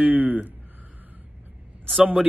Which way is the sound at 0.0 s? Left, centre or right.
Right.